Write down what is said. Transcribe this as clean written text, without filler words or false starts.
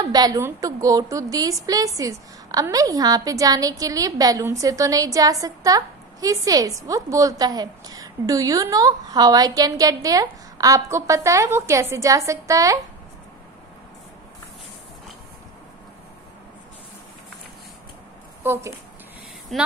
Balloon to go to these places. अब मैं यहाँ पे जाने के लिए बैलून से तो नहीं जा सकता। He says, वो बोलता है। Do you know how I can get there? आपको पता है वो कैसे जा सकता है? ओके।